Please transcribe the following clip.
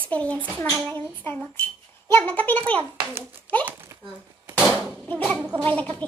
Experience. Kasi mahal na yung Starbucks. Yab, nagkape na ko, Yab. Dali. Yung vlog mo ko while nagkape.